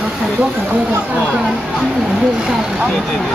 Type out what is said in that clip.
很多很多的大专青年院校的学子。